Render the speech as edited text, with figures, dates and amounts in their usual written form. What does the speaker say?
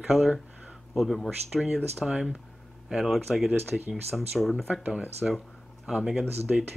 Color, a little bit more stringy this time, and it looks like it is taking some sort of an effect on it. So again, this is day 2.